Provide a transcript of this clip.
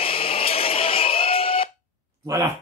Voilà.